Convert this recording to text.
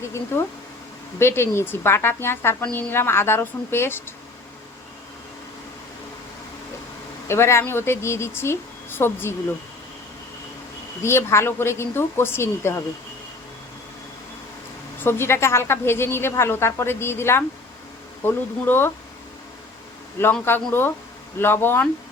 কিন্তু বেটে নিয়েছি বাটা পেঁয়াজ। তারপর নিয়ে নিলাম আদা রসুন পেস্ট। এবারে আমি ওতে দিয়ে দিচ্ছি সবজিগুলো, দিয়ে ভালো করে কিন্তু কষিয়ে নিতে হবে। সবজিটাকে হালকা ভেজে নিলে ভালো। তারপরে দিয়ে দিলাম হলুদ গুঁড়ো, লঙ্কা গুঁড়ো, লবণ।